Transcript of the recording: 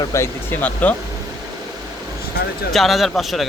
Price দিচ্ছি মাত্র 4500 টাকা।